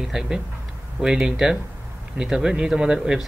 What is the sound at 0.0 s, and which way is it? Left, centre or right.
Speech, centre.